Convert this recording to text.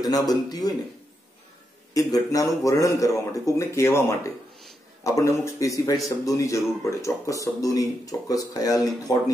ઘટના બનતી હોય ને, એ ઘટનાનું વર્ણન કરવા માટે, કોકને કહેવા માટે આપણને અમુક સ્પેસિફાઈડ શબ્દોની જરૂર પડે, ચોક્કસ શબ્દોની, ચોક્કસ ખ્યાલની, થોટની.